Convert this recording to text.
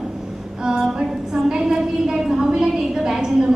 But sometimes I feel that how will I take the batch in the